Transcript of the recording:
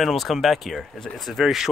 Animals come back here. It's a very short.